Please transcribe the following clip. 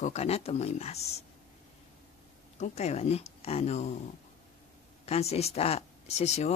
こうかなと思います。今回はね、完成した刺繍を。